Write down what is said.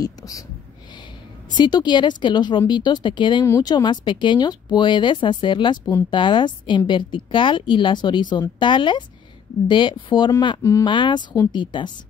Si tú quieres que los rombitos te queden mucho más pequeños, puedes hacer las puntadas en vertical y las horizontales de forma más juntitas.